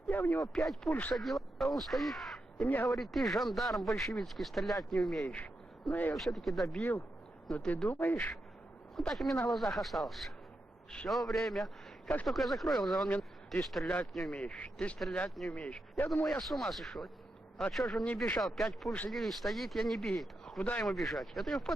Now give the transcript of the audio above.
Я в него пять пуль всадил, а он стоит и мне говорит: «Ты жандарм большевистский, стрелять не умеешь». Но я его все-таки добил. Ну ты думаешь? Он так и мне на глазах остался. Все время. Как только я закрою глаза, он мне: «Ты стрелять не умеешь, ты стрелять не умеешь». Я думал, я с ума сошел. А что же он не бежал? Пять пуль всадили, стоит, я не бегает. А куда ему бежать? Это я в